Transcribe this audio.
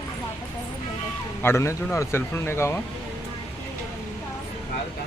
ఆడున్నాయి చూడు, ఆడ సెల్ఫ్లు ఉన్నాయి కావా?